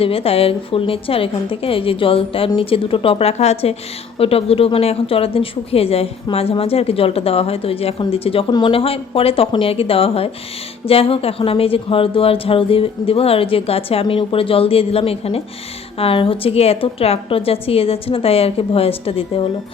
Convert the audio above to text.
দেবে, তাই আর কি ফুল নিচ্ছে। আর এখান থেকে এই যে জলটার নিচে দুটো টব রাখা আছে, ওই টব দুটো মানে এখন চড়ার দিন শুকিয়ে যায়, মাঝে মাঝে আর কি জলটা দেওয়া হয়। তো ওই যে এখন দিচ্ছে, যখন মনে হয় পরে তখনই আর কি দেওয়া হয়। যাই হোক, এখন আমি এই যে ঘর দুয়ার ঝাড়ু দিয়ে দিব। আর যে গাছে আমি উপরে জল দিয়ে দিলাম এখানে। আর হচ্ছে গিয়ে এত ট্রাক্টর যাচ্ছে ইয়ে যাচ্ছে না, তাই আর কি ভয়েসটা দিতে হলো।